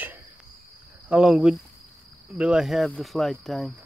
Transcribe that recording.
How long will I have the flight time?